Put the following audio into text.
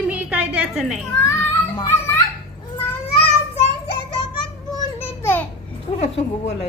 मी काय द्यायचं नाही. तुला संग बोलायचं.